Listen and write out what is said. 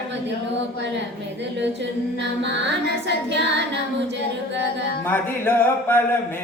మది లోపల మెదులుచున్న మానస ధ్యానము జరుగగా. మది లోపల.